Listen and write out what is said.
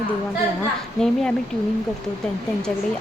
देवांगला नेहमी आम्ही ट्युनिंग करतो त्यांच्याकडे.